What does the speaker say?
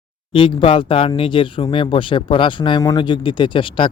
ইকবাল তার নিজের রুমে বসে পড়াশোনায় মনোযোগ দিতে চেষ্টা।